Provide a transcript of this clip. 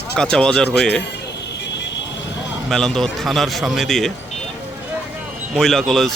কাঁচা বাজার হয়ে মেলান্দহ থানার সামনে দিয়ে মহিলা কলেজ।